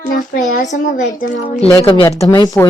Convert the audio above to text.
నా ప్రయాసము వ్యర్థమవును. లేక వ్యర్థమైపోయి.